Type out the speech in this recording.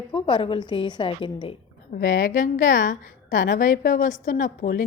పరుగులు తీయసాగింది. వేగంగా తన వైపే వస్తున్న పులిని.